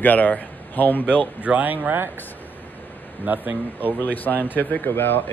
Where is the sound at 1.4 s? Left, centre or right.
Right.